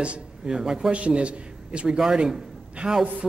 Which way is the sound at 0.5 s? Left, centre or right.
Centre.